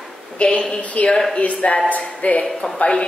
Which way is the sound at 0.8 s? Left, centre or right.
Left.